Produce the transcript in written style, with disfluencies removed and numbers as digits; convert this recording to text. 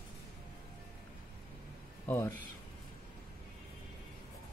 और।